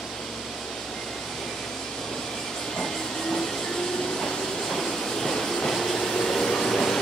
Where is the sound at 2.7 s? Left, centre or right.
Centre.